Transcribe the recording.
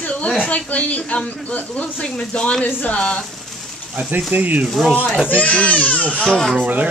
It looks like Lady, it looks like Madonna's, I think they use real. I think they use real silver over there.